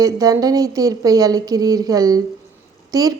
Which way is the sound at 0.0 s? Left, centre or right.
Centre.